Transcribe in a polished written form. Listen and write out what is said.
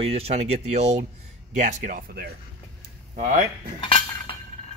You're just trying to get the old gasket off of there. All right.